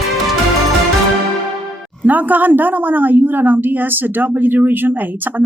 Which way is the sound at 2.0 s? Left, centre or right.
Right.